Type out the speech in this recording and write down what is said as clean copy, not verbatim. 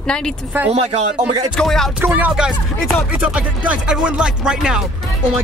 95. Oh my god, oh my god, it's going out, guys. It's up, it's up. Guys, everyone like right now. Oh my